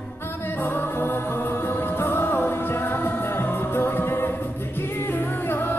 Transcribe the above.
雨の心一人じゃないと言ってできるよ。